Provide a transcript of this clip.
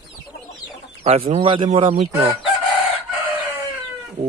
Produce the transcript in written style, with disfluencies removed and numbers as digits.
Mas não vai demorar muito não.